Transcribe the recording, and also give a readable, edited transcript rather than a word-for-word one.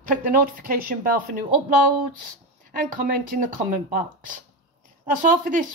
Click the notification bell for new uploads and comment in the comment box. That's all for this